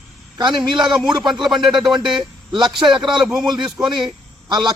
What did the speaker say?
కానీ మీలాగా 3 పంటలు పండేటటువంటి 1,00,000 ఎకరాల భూములు తీసుకొని ఆ